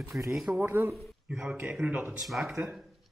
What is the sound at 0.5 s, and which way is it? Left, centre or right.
Speech, right.